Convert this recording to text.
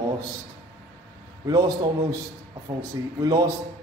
We lost almost a full season. We lost.